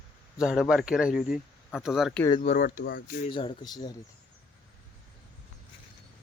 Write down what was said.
झाडं बारकी राहिली होती, आता जरा केळीत बरं वाटतं बघा. केळी झाडं कशी झाली ती.